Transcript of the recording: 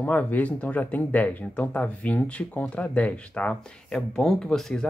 Uma vez, então já tem 10. Então tá 20 contra 10, tá? É bom que vocês